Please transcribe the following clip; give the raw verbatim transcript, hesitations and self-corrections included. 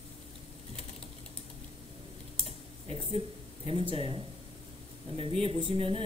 X 대문자예요. 그 다음에 위에 보시면은.